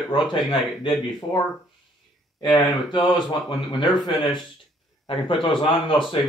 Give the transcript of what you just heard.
Rotating like it did before. And with those, when they're finished, I can put those on and they'll stay